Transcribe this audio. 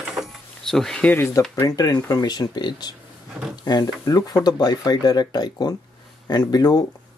So here is the printer information page, and look for the Wi-Fi Direct icon, and below